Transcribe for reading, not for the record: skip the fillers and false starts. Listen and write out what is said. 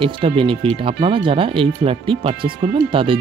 Extra benefit আপনারা যারা এই ফ্ল্যাটটি পারচেস করবেন তাদের।